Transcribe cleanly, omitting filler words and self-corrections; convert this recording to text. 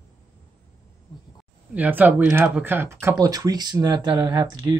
Yeah, I thought we'd have a couple of tweaks in that I'd have to do